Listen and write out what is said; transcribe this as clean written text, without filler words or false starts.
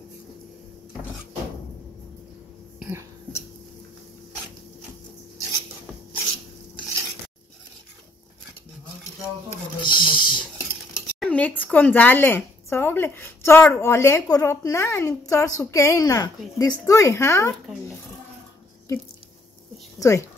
Mix करून जालें सगळें, चड ओलें करप ना आनी चड सुकेंय ना, दिसतूय. हा चोय.